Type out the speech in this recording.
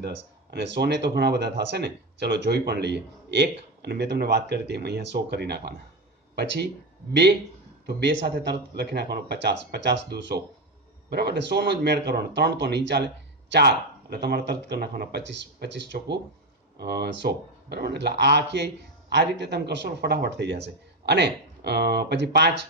10. અને 100ને તો ઘણા બધા થશે ને. ચલો જોઈ પણ લઈએ. એક, અને મેં તમને વાત કરી હતી એમ અહીંયા 100 કરી નાખવાના. પછી બે, તો બે સાથે તરત લખી નાખવાનો 50, 50 દુ 100, બરાબર? એટલે 100નો જ મેળ કરવાનો. ત્રણ તો નહીં ચાલે. ચાર એટલે તમારે તરત કરી નાખવાના 25, 25 ચોકું 100, બરાબર? એટલે આ આખી આ રીતે તમે કરશો ફટાફટ થઈ જશે. અને પછી પાંચ.